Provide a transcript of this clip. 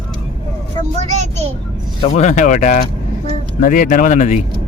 समुद्र येते. समुद्र नाही बेटा, नदी आहे, नर्मदा नदी.